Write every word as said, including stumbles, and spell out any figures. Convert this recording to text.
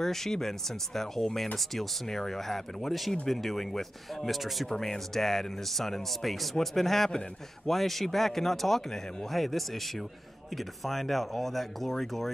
Where has she been since that whole Man of Steel scenario happened? What has she been doing with Mister Superman's dad and his son in space? What's been happening? Why is she back and not talking to him? Well, hey, this issue, you get to find out all that glory, glory,